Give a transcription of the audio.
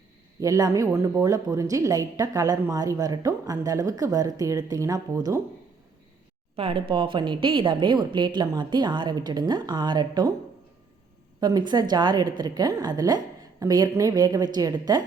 எல்லாமே ஒன்று போல் பொரிஞ்சு லைட்டாக கலர் மாறி வரட்டும். அந்த அளவுக்கு வறுத்து எடுத்திங்கன்னா போதும். இப்போ அடுப்பு ஆஃப் பண்ணிவிட்டு இதை அப்படியே ஒரு பிளேட்டில் மாற்றி ஆற விட்டுடுங்க. ஆறட்டும். இப்போ மிக்சர் ஜார் எடுத்திருக்கேன். அதில் நம்ம ஏற்கனவே வேக வச்சு எடுத்த